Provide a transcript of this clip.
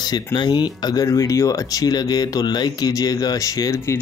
इतना ही। अगर वीडियो अच्छी लगे तो लाइक कीजिएगा, शेयर कीजिएगा।